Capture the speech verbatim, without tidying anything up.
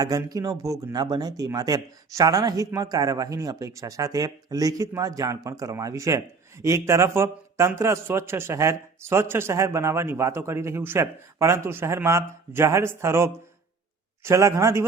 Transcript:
આ ગંદકીનો ભોગ ન બને તે માટે શાળાના હિતમાં કાર્યવાહીની અપેક્ષા સાથે લેખિતમાં જાણ પણ કરવામાં આવી છે. એક તરફ તંત્ર સ્વચ્છ શહેર સ્વચ્છ શહેર બનાવવાની વાતો કરી રહ્યું છે, પરંતુ શહેરમાં જાહેર સ્થળો છેલ્લા ઘણા દિવસ